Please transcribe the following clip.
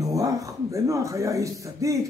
נוח, ונוח היה איש צדיק.